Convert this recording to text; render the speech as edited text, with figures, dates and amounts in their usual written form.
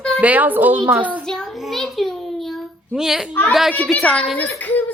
Beyaz olmaz. Ya. Ne diyorsun ya? Niye? Belki bir taneniz.